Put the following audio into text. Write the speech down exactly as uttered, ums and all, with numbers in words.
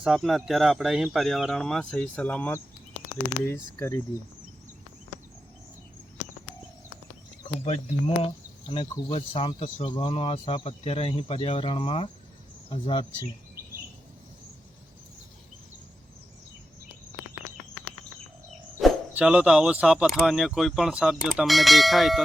સાપને અત્યારે આપણે અહીં પર્યાવરણમાં સહી સલામત રિલીઝ કરી દઈએ. ખૂબ જ ધીમો અને ખૂબ જ શાંત સ્વભાવનો આ સાપ અત્યારે અહીં પર્યાવરણમાં આઝાદ છે. ચાલો, તો આવો સાપ અથવા અન્ય કોઈ પણ સાપ જો તમને દેખાય તો.